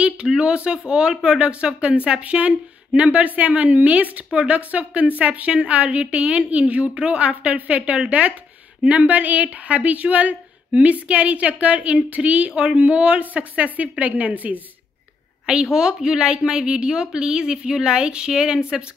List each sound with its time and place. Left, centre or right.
0.3 s a woman's voice: right
15.4 s a woman's voice: centre